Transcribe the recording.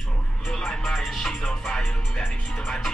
Look like Maya, she's on fire. Who got the key to my Jeep?